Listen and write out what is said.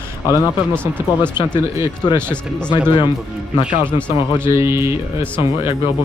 Ale na pewno są typowe sprzęty, które się znajdują na każdym samochodzie i są jakby obowiązkowe.